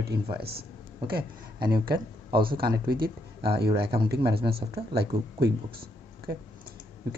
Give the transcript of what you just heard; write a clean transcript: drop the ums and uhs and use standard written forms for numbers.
Invoice. Okay, and you can also connect with it your accounting management software like QuickBooks. Okay, you